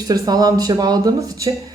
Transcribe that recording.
Dişleri sağlam dişe bağladığımız için.